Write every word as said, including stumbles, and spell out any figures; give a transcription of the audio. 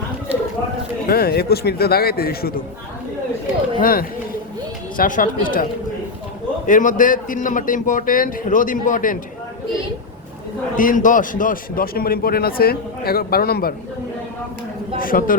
হ্যাঁ, একুশ মিনিটে দাগাইতেছি শুধু। হ্যাঁ, চারশো আট পৃষ্ঠা। এর মধ্যে তিন নম্বরটা ইম্পর্টেন্ট, রোদ ইম্পর্টেন্ট। তিন, দশ, দশ, দশ নম্বর ইম্পর্টেন্ট আছে, এগারো, বারো নম্বর, সতেরো।